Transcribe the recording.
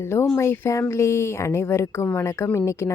Hello my family, அனைவருக்கும் வணக்கம். இன்றைக்கி